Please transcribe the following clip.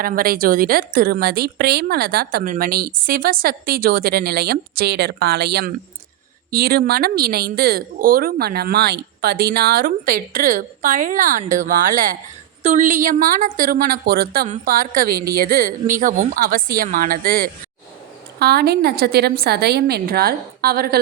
பரம்பரை ஜோதிடர் திருமதி பிரேமலதா தமிழ்மணி, சிவசக்தி ஜோதிட நிலையம், ஜேடர்பாளையம். இரு மனம் இணைந்து ஒரு மனமாய் 16 பெற்று பல்லாண்டு வாழ துல்லியமான திருமண பொருத்தம் பார்க்க வேண்டியது மிகவும் அவசியமானது. ஆணின் நட்சத்திரம் சதயம் என்றால் அவர்கள்.